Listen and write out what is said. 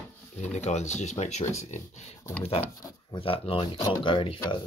In the guidance, just make sure it's in on with that line. You can't go any further.